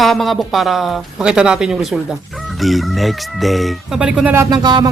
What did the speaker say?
Mga bok, para makita natin yung resulta. The next day. Nabalik ko na lahat ng kaha.